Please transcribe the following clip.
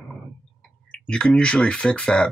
You can usually fix that.